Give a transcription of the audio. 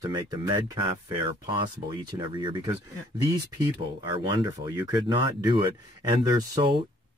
To make the Medcalf Fair possible each and every year, because these people are wonderful. You could not do it, and they're so